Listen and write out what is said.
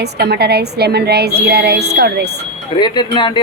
Tomato rice, lemon rice, jeera rice, curd rice. Rate ఎట్లున్నాయండి?